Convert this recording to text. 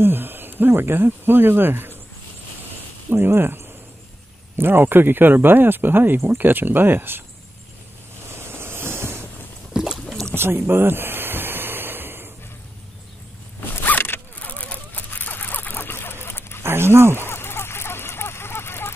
There we go. Look at there. Look at that. They're all cookie cutter bass, but hey, we're catching bass. See you, bud. There's another one.